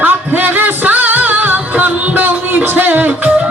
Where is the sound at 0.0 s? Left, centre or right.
Right.